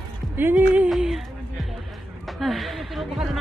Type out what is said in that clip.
Yan, yan, yan.